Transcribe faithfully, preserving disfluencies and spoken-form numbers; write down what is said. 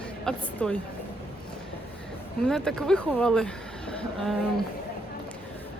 Отстой. Мене так виховали. Ем,